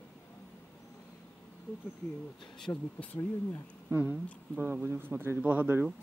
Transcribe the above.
Вот такие вот. Сейчас будет построение. Угу. Да, будем смотреть. Благодарю.